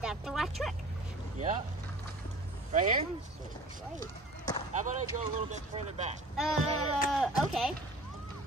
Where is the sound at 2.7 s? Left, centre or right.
Right.